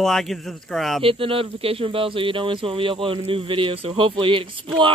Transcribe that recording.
Like and subscribe. Hit the notification bell so you don't miss when we upload a new video, so hopefully it explodes.